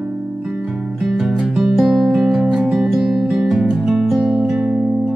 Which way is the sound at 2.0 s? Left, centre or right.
Centre.